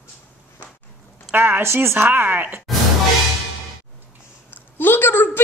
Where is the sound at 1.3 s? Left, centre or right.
Right.